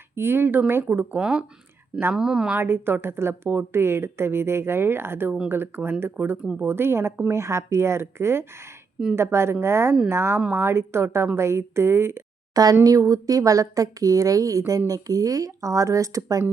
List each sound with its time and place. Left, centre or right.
0.2 s a woman's voice: right
1.1 s speech: centre
2.6 s a woman's voice: right
12.8 s a woman's voice: right